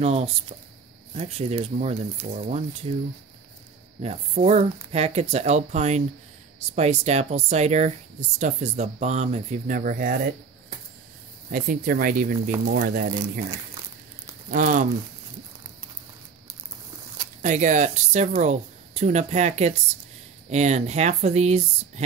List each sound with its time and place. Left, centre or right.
0.0 s speech: right
4.0 s speech: right
11.5 s speech: right
14.5 s speech: right
17.4 s speech: right